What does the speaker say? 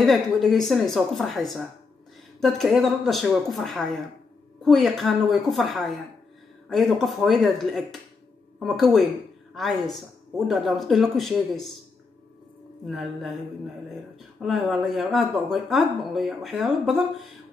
Hooyadeed way dhegaysanaysaa, waa ku farxaysaa. Dadka iyada la dhashay way ku farxayaan, kuwa yaqaana way ku farxayaan, ayadoo qof hooyadeed la eg ama ka weyn caayaysa oo u dhaadhaama, dhilo ku sheegaysa. Inaa lilaahi wa inaa ilayhi raajiun. Wallahi waa la yaab, aad baan ula yaab waxyaalo badan.